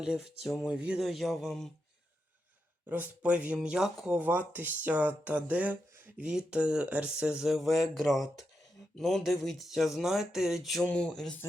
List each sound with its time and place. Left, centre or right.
0.0 s speech: centre
0.7 s speech: centre
1.0 s speech: centre
2.8 s speech: right
4.2 s speech: right; by 10.8 s centre
10.8 s speech: centre